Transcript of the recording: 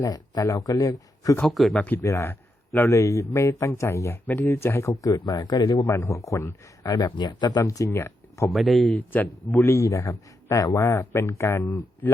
แหละ แต่เราก็เรียกคือเขาเกิดมาผิดเวลา เราเลยไม่ตั้งใจไงไม่ได้จะให้เขาเกิดมาก็เลยเรียกว่ามารหัวคนอะไรแบบเนี้ยแต่ตามจริงเนี่ยผมไม่ได้จะบูลลี่นะครับ แต่ว่าเป็นการ